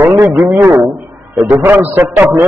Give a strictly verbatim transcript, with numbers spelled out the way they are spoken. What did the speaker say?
Only give you a different set of.